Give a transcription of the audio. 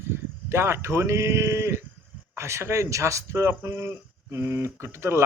त्या आठवणी अशा काही जास्त आपण कुठं तर.